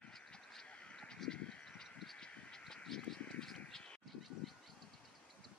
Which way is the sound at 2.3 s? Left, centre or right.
Left.